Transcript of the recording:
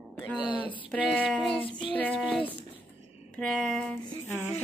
Press, press, press.